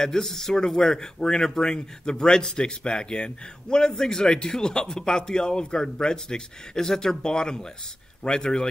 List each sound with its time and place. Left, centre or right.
0.0 s a man's voice: centre; by 3.9 s left
3.9 s a man's voice: centre